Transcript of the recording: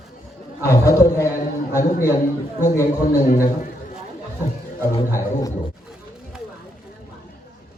ขอตัวแทนนักเรียนคนหนึ่งนะครับ กำลังถ่ายรูปอยู่